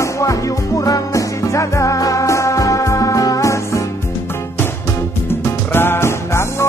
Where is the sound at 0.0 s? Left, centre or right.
Left.